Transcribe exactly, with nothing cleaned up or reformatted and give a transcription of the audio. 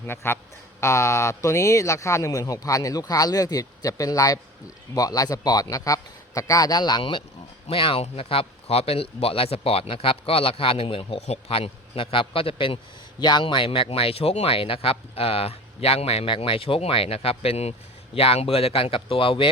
นะครับอ่าตัวนี้ราคา หมื่นหกพันเนี่ยลูกค้าเลือกที่จะเป็นลายเบาะลายสปอร์ตนะครับตะกร้าด้านหลังไม่ไม่เอานะครับ ขอเป็นเบาะลายสปอร์ตนะครับ ก็ราคา หมื่นหกพันนะครับ ก็จะเป็นยางใหม่แม็กใหม่โช้คใหม่นะครับอ่ายางใหม่แม็กใหม่โช้คใหม่นะครับ เป็นยางเบอร์เดียวกันกับตัวเวฟ